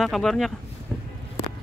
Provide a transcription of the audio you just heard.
Kabarnya?